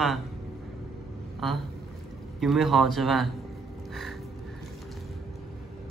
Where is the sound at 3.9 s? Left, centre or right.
Centre.